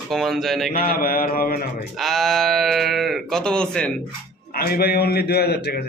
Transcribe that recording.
কমান যায় নাকি? না ভাই, আর হবে না ভাই। আর কত বলছেন? আমি ভাই অনলি 2000 টাকা।